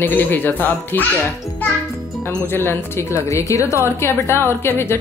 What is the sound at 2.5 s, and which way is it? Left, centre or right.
A woman's voice, left.